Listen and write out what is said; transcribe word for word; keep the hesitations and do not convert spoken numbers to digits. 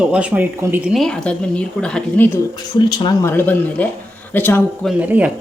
Wash ಮಾಡಿ ಇಟ್ಕೊಂಡಿದ್ದೀನಿ. ಅದಾದಮೇಲೆ ನೀರು ಕೂಡ ಹಾಕಿದ್ದೀನಿ. ಇದು ಫುಲ್ ಚೆನ್ನಾಗಿ ಮರಳು ಬಂದಮೇಲೆ, ಅಂದರೆ ಚೆನ್ನಾಗಿ ಉಕ್ಕು ಬಂದಮೇಲೆ ಈ ಅಕ್ಕಿ.